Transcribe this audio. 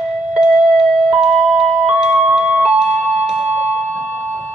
(no speech)